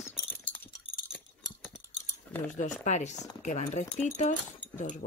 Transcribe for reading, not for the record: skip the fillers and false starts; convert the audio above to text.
Los dos pares que van rectitos, dos